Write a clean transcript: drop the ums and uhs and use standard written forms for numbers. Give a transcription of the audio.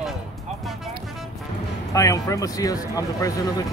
Hi, I'm Fred Macias. I'm the president of the